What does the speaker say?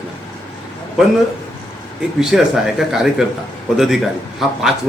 पण एक विषय असा आहे का कार्यकर्ता, पदाधिकारी हा 5